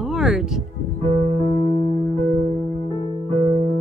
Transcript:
Ard.